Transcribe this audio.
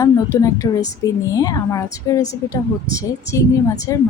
নতুন একটা রেসিপি নিয়ে। আমার আজকের রেসিপিটা হচ্ছে চিংড়ি মাছের।